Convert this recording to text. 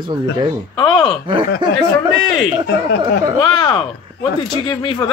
This one you gave me. Oh, it's from me. Wow. What did you give me for that?